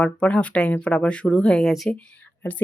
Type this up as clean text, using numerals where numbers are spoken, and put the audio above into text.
পর হাফ টাইমের পর আবার শুরু হয়ে গেছে। আর।